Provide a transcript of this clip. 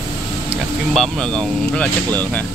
Các phím bấm là còn rất là chất lượng ha.